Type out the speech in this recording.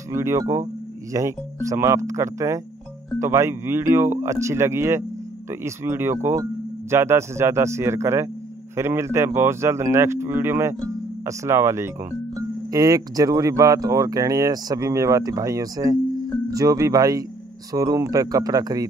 Video को यहीं समाप्त करते हैं। तो भाई वीडियो अच्छी लगी है तो इस वीडियो को ज़्यादा से ज़्यादा शेयर करें। फिर मिलते हैं बहुत जल्द नेक्स्ट वीडियो में। अस्सलाम वालेकुम। एक ज़रूरी बात और कहनी है सभी मेवाती भाइयों से, जो भी भाई शोरूम पे कपड़ा खरीद।